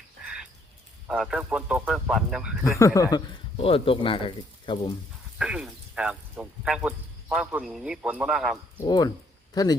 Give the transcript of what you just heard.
เทิงฝนตกเทิงฝันนะ โอ้ ตกหนักครับผม ครับ ทางพุ้น ทางพุ้นมีฝนบ่เนาะครับ โอ้ ท่านได้